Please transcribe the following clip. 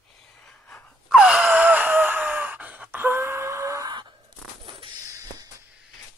Ah! Ah!